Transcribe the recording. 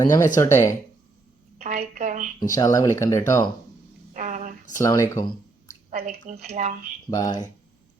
ഞാൻ വെച്ചോട്ടെ. ആയിക്കോ. ഇൻഷാ അല്ലാ വിളിക്കണ്ട കേട്ടോ. ആ. അസ്സലാമു അലൈക്കും. വലൈക്കും സ്ലാം. ബായ്.